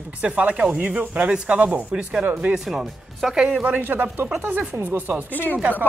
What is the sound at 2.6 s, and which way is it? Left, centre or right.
Speech, centre.